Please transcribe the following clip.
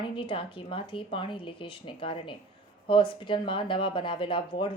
પાણીની ટાંકીમાંથી પાણી લીકેજને કારણે હોસ્પિટલમાં નવા બનાવેલા વોર્ડ.